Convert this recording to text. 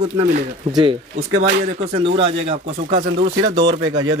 उतना मिलेगा जी। उसके बाद ये देखो सिंदूर आ जाएगा आपको, सूखा सिंदूर सिर्फ 2 रुपए का। ये।